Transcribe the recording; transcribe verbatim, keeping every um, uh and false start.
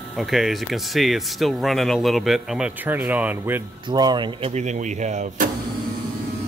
Okay, as you can see, it's still running a little bit. I'm gonna turn it on. We're drawing everything we have.